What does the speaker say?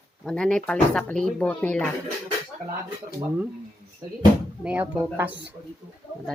Una na palit sa palibot nila. May prutas.